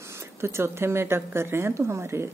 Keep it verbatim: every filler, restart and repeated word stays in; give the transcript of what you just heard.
तो चौथे में टक कर रहे हैं तो हमारे।